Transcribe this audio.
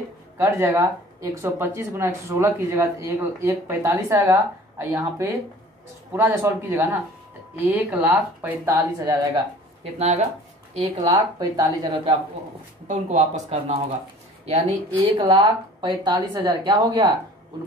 Cut जाएगा, 125 गुना 116 कीजिएगा तो 145 आएगा, और यहाँ पे पूरा जब सॉल्व कीजिएगा ना तो 1,45,000 आएगा। कितना आएगा? 1,45,000 रुपया आपको उनको वापस करना होगा। यानी 1,45,000 क्या हो गया?